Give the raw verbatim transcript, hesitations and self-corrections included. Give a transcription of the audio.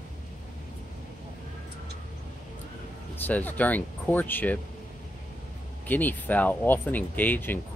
It says during courtship, guinea fowl often engage in